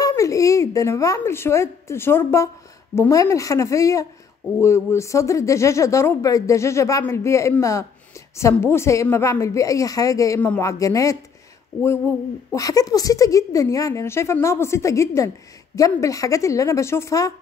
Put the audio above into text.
بعمل إيه؟ ده أنا بعمل شوية شوربة بميه من الحنفية، وصدر الدجاجة ده ربع الدجاجة بعمل بيه يا اما سمبوسة يا اما بعمل بيه اي حاجة يا اما معجنات وحاجات بسيطة جدا. يعني أنا شايفه انها بسيطة جدا جنب الحاجات اللي أنا بشوفها.